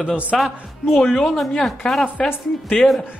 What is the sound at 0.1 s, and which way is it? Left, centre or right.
Speech, right.